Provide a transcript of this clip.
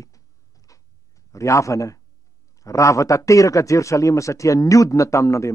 Ry havana, rava tanteraka Jerosalema satria niodina tamin'Andriamanitra.